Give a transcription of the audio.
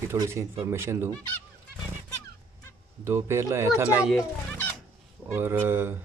थोड़ी सी इंफॉर्मेशन दूँ। दो पेयर लाया था मैं ये, और।